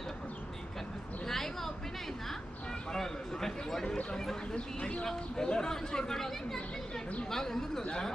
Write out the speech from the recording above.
Live open అయిందా? Video GoPro నుంచి record అవుతుంది. నాకు ఎందుకు తెలుసా?